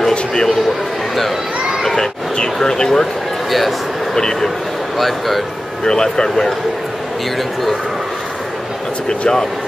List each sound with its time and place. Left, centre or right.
2.3 s a sound: centre
3.4 s a sound: centre
4.2 s speech: centre
4.9 s speech: centre
5.9 s speech: centre
9.2 s speech: centre